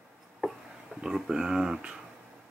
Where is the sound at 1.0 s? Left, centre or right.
Centre.